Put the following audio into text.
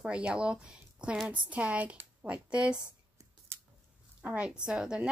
For a yellow clearance tag like this. Alright, so the